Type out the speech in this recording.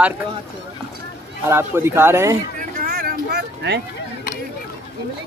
Park और आपको दिखा रहे हैं।